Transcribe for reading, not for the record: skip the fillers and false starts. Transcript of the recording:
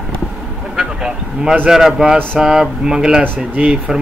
मज़हर अब्बास साहब मंगला से जी।